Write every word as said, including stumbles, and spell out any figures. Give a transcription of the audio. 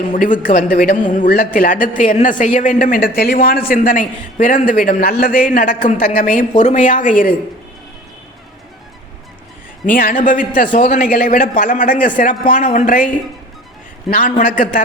முடிவுக்கு வந்துவிடும். உன் உள்ளத்தில் அடுத்து என்ன செய்ய வேண்டும் என்ற தெளிவான சிந்தனை பிறந்துவிடும். நல்லதே நடக்கும் தங்கமே, பொறுமையாக இரு. நீ அனுபவித்த சோதனைகளை விட பல மடங்கு சிறப்பான ஒன்றை நான் உனக்கு தர.